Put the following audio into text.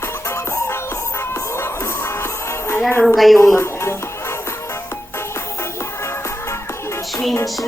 Wala naman kayong mag, ano, swing.